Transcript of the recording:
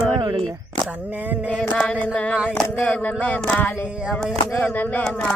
விடுங்க. தன்னே நானே நானே எங்க நன்னே நானே அவ எங்க நன்னே.